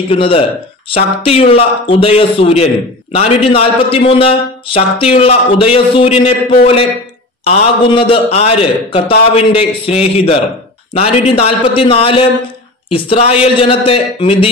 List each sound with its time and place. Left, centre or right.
0.1 s a man's voice: left